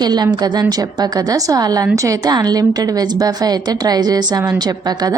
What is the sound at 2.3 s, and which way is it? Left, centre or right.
A woman's voice, right.